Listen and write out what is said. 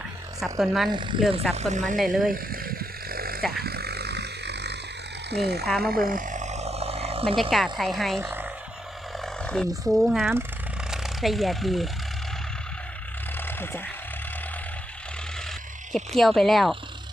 สับต้นมันเริ่มสับต้นมันได้เลย จ้ะ นี่พามาเบิง บรรยากาศไทยไฮ ดินฟูงาม ละเอียดดี นี่จ้ะ เก็บเกี่ยวไปแล้ว